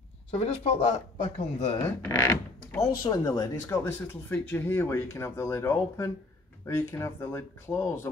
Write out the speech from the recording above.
So if we just put that back on there. Also in the lid, it's got this little feature here where you can have the lid open or you can have the lid closed.